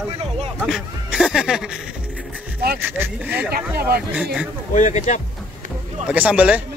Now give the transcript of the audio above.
Oh ya, kecap. Pakai sambal ya?